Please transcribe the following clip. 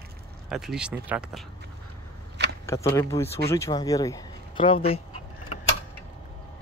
Отличный трактор, который будет служить вам верой и правдой.